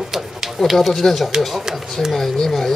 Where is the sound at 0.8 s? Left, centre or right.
Centre.